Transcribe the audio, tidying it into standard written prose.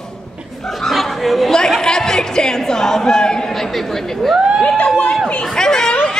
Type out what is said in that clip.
Like epic dance off, like they break it. With the one piece. And then.